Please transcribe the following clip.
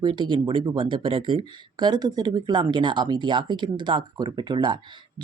வேட்டையின் முடிவு வந்த பிறகு கருத்து தெரிவிக்கலாம் என அமைதியாக இருந்ததாக குறிப்பிட்டுள்ளார்.